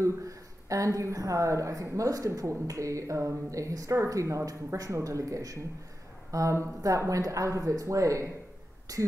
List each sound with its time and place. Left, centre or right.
0.0 s a woman's voice: right